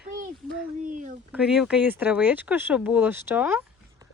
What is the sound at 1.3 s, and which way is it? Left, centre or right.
Speech, centre.